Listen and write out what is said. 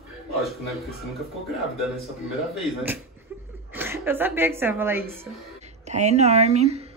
Lógico, né? Porque você nunca ficou grávida, né? Sua primeira vez, né? Eu sabia que você ia falar isso. Tá enorme.